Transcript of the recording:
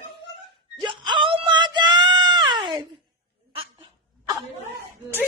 Oh my God!